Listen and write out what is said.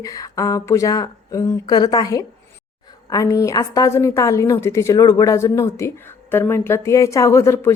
पूजा करत आहे. आणि आस्था अजून इथं आली नव्हती, तिची लोडबोड अजून नव्हती, तर म्हटलं ती यायच्या अगोदर पूजा.